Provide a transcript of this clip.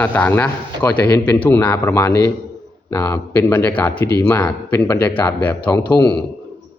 น้าต่างนะ ก็จะเห็นเป็นทุ่งนาประมาณนี้ นะเป็นบรรยากาศที่ดีมาก เป็นบรรยากาศแบบท้องทุ่ง